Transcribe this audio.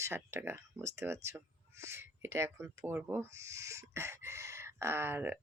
60 টাকা, বুঝতে পারছো? এটা এখন পরবো। আর।